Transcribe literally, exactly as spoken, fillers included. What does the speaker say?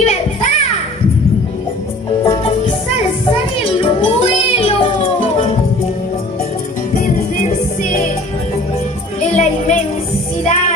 Libertad es alzar el vuelo, perderse en la inmensidad.